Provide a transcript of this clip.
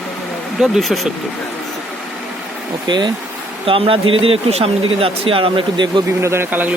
এটা 270। ওকে, তো আমরা ধীরে ধীরে একটু সামনের দিকে যাচ্ছি আর আমরা একটু দেখবো বিভিন্ন ধরনের কালারগুলো।